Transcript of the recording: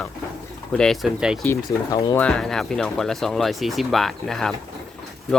ผู้ใดสนใจครีมสูนเขางัวนะครับ พี่น้องขวดละ240 บาทนะครับ